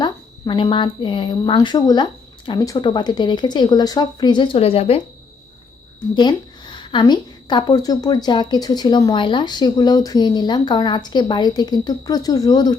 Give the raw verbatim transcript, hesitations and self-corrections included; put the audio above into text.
মানে মা মাংসগুলা আমি ছোটো বাটিতে রেখেছি, এগুলো সব ফ্রিজে চলে যাবে। দেন আমি কাপড় চোপড় যা কিছু ছিল ময়লা সেগুলোও ধুয়ে নিলাম, কারণ আজকে বাড়িতে কিন্তু প্রচুর রোদ।